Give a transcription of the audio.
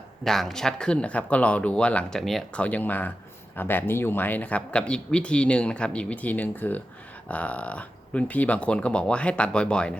ด่างชัดขึ้นนะครับ ก็รอดูว่าหลังจากนี้เขายังมาแบบนี้อยู่ไหมนะครับ กับอีกวิธีหนึ่งนะครับ อีกวิธีหนึ่งคือ รุ่นพี่บางคนก็บอกว่าให้ตัดบ่อยๆนะ